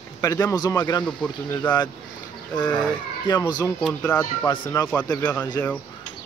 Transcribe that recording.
Perdemos uma grande oportunidade. Tínhamos um contrato para assinar com a TV Rangel.